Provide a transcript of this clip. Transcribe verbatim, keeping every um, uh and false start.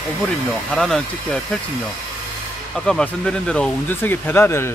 오므림용, 하나는 집게 펼침용. 아까 말씀드린 대로 운전석의 페달을